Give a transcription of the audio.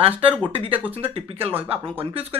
5ଟାରୁ ଗୋଟେ ଦୁଇଟା କୋଶ୍ଚିନ୍ ତ ଟିପିକାଲ ରହିବ, ଆପଣଙ୍କୁ କନଫ୍ୟୁଜ୍।